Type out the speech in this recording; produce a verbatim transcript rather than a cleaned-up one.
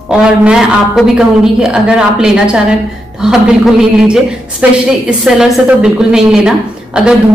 और मैं आपको भी कहूंगी कि अगर आप लेना चाह रहे हैं तो आप बिल्कुल नहीं लीजिए, स्पेशली इस सेलर से तो बिल्कुल नहीं लेना। अगर।